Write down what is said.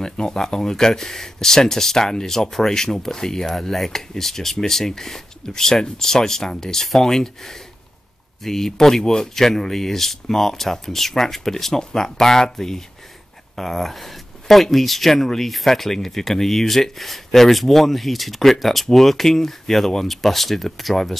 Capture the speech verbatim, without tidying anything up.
It not that long ago. The centre stand is operational, but the uh, leg is just missing. The side stand is fine. The bodywork generally is marked up and scratched, but it's not that bad. The uh, bike needs generally fettling if you're going to use it. There is one heated grip that's working. The other one's busted. The driver's